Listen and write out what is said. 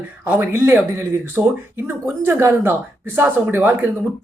அவன் இல்லை அப்படின்னு எழுதியிருக்கு. ஸோ இன்னும் கொஞ்சம் காலம்தான் பிசாசு அவங்களுடைய வாழ்க்கையிலிருந்து.